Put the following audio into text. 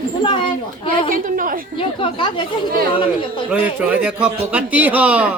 Los yuav tsum hais tias kho puas kab tib ho.